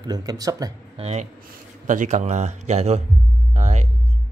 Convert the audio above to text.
Đường kem súp này. Đấy. Chúng ta chỉ cần dài thôi. Đấy.